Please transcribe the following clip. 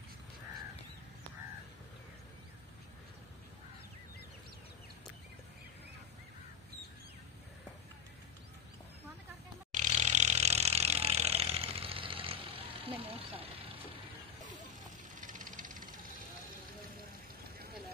(no speech)